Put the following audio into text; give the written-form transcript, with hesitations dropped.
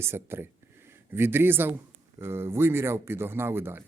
Відрізав, виміряв, підогнав і далі.